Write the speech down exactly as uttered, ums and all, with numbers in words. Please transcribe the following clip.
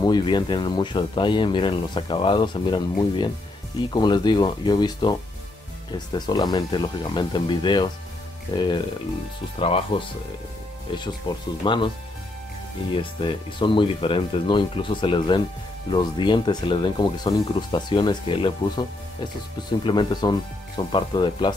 Muy bien, tienen mucho detalle, miren los acabados, se miran muy bien. Y como les digo, yo he visto este, solamente, lógicamente, en videos, eh, sus trabajos eh, hechos por sus manos y, este, y son muy diferentes, ¿no? Incluso se les ven los dientes, se les ven como que son incrustaciones que él le puso. Estos, pues, simplemente son, son parte de plástico.